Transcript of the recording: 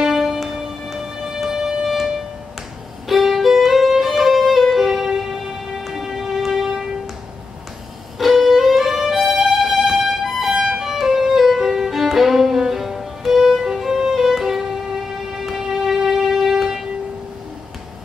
(no speech)